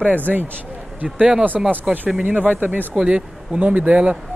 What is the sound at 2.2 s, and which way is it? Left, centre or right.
Speech, right.